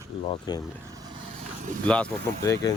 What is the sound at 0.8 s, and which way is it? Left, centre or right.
Vehicle, centre.